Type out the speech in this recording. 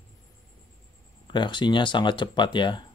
Reaksinya sangat cepat ya.